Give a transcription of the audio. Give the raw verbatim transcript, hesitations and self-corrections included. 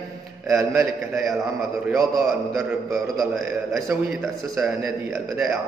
المالك الهيئة العامة للرياضة المدرب رضا العيسوي. تأسس نادي البدائع.